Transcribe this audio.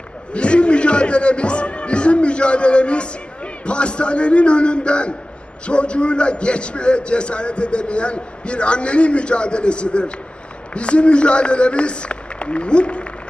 Bizim mücadelemiz pastanenin önünden çocuğuyla geçmeye cesaret edemeyen bir annenin mücadelesidir. Bizim mücadelemiz.